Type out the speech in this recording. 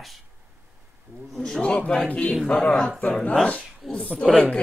Ужо такі характар наш. Вот правильно.